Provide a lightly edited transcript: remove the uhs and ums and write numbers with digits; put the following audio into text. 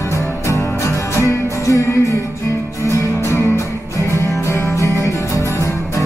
(no speech)